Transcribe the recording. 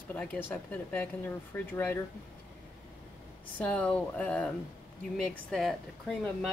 but I guess I put it back in the refrigerator. So you mix that cream of